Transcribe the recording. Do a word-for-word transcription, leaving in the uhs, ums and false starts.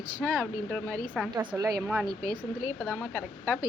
அப்படின்ற மாதிரி சாண்ட்ரா சொல்ல, எம்மா நீ பேசுனதுலேயே இப்போதாம்மா கரெக்டாக.